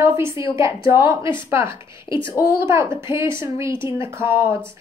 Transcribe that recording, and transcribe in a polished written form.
Obviously, you'll get darkness back. It's all about the person reading the cards.